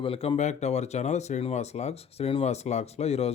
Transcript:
Welcome back to our channel Srinivas vlogs. Srinivas లాగ్స్లో ఈరోజు.